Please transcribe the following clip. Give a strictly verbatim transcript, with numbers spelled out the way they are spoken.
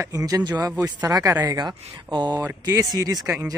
Engine जो है वो इस तरह का रहेगा और के सीरीज़ का इंजन।